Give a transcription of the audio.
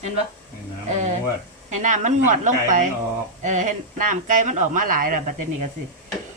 เห็นบ่ ให้น้ำมันงวด ให้น้ำมันงวดลงไป น้ำไก่มันออก เออให้น้ำไก่มันออกมาหลายแล้วบัดนี้ก็สิ